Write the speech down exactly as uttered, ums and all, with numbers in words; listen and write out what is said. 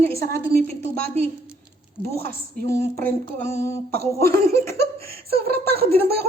Niya, isarado mo yung pinto, Bobby. Bukas, yung friend ko ang pakukuhanin ko. Sobrang takot din naman ako.